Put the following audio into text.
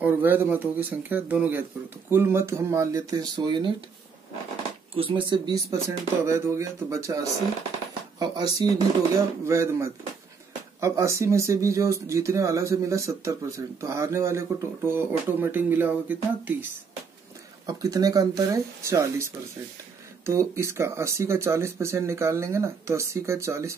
और वैध मतों की संख्या दोनों ज्ञात करो। तो कुल मत हम मान लेते हैं 100 यूनिट, उसमें से 20% तो अवैध हो गया तो बचा 80, और 80 यूनिट हो गया वैध मत। अब 80 में से भी जो जीतने वाला उसे मिला 70%, तो हारने वाले को ऑटोमेटिक मिला होगा कितना, 30। अब कितने का अंतर है, 40%। तो इसका 80 का 40% निकाल लेंगे ना, तो 80 का 40।